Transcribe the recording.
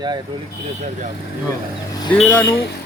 Hydraulic pressure છે આપણું. દિવેલાનું.